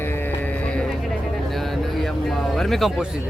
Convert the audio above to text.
Vermi compost ಇದೆ.